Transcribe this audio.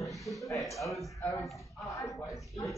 Hey, I was.